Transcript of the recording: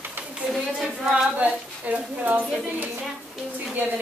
It could be to draw, but it could also be to give an